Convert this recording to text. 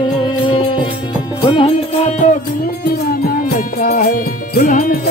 दुल्हन का तो दिल दीवाना लगता है, दुल्हन।